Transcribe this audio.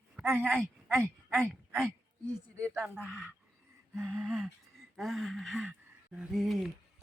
I I I I I ইস রে ঠান্ডা। আরে।